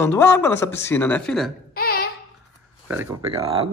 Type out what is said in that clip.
Faltando água nessa piscina, né, filha? É. Espera que eu vou pegar água.